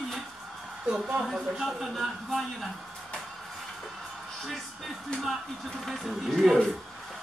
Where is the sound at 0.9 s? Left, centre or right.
Right.